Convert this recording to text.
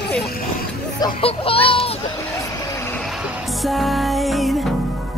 So cold! Side.